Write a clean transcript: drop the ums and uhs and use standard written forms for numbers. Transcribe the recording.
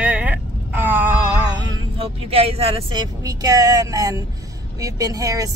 Hope you guys had a safe weekend, and we've been here. It's